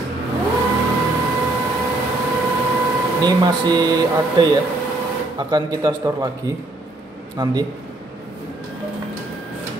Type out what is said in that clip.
Ini masih ada ya, akan kita store lagi nanti.